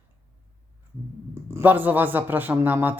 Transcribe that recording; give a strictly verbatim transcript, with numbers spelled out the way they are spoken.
Bardzo Was zapraszam na materiał.